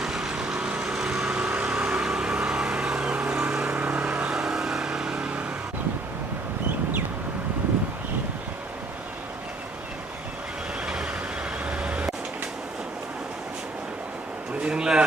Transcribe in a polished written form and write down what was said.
புரிஞ்சுதுங்களா?